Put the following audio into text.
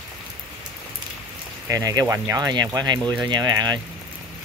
Cây này cái hoành nhỏ thôi nha, khoảng 20 thôi nha mấy bạn ơi.